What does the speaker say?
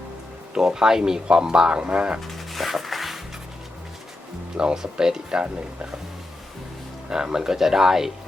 ตัวไพ่มีความบางมากนะครับ ลอง spread อีกด้านหนึ่งนะครับ มันก็จะได้